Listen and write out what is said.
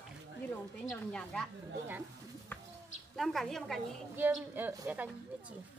Như lồng tế nhau nhàn cả. Tế nhàn. Năm cả viêm cả nhỉ? Viêm, viêm cả nhỉ, chị.